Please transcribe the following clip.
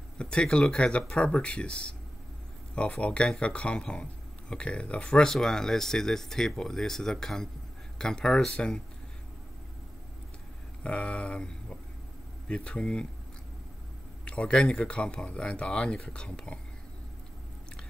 Take a look at the properties of organic compounds. Okay, the first one, let's see this table. This is a comparison between organic compounds and ionic compound.